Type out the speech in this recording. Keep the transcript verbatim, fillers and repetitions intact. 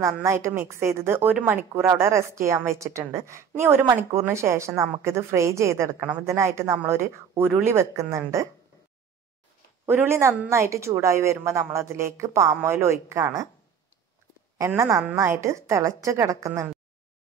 നന്നായിട്ട് മിക്സ് ചെയ്തത് ഒരു മണിക്കൂർ അവിടെ റെസ്റ്റ് ചെയ്യാൻ വെച്ചിട്ടുണ്ട്. ഇനി ഒരു മണിക്കൂറിന് ശേഷം നമുക്കിത് ഫ്രൈ ചെയ്തെടുക്കണം. ഇതിനായിട്ട് നമ്മളൊരു ഉരുളി വെക്കുന്നുണ്ട്. ഉരുളി നന്നായിട്ട് ചൂടായി വരുമ്പോൾ നമ്മളതിലേക്ക് പാം ഓയിൽ ഒഴിക്കുകയാണ്. എണ്ണ നന്നായിട്ട് തിളച്ച് കിടക്കുന്നുണ്ട്.